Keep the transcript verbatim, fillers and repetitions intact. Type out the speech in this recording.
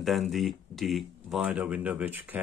Then the divider window, which can